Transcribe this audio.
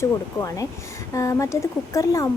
കൊടുക്കുവാണേ. മറ്റേത് കുക്കറിലാകുമ്പോൾ.